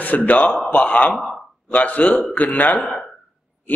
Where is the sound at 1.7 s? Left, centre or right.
Left.